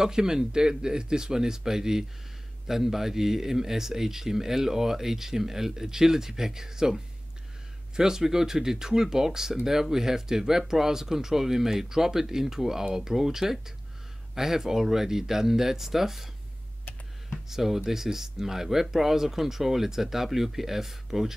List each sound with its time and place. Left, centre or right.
0.0 s speech: centre
17.5 s speech: centre